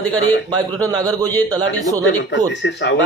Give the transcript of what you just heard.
अधिकारी बाळकृष्ण नागरगोजे, तलाठी सोनाली खोत.